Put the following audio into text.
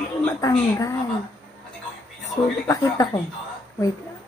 Matanggal. So, ipakita ko. Wait lang.